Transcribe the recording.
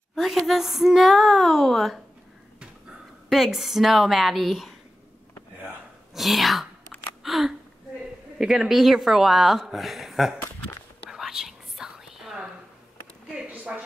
Look at the snow. Big snow, Maddie. Yeah. Yeah. You're gonna be here for a while. We're watching Sully. Good, just watching.